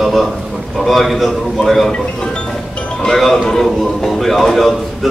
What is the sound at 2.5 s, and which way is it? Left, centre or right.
Music, centre.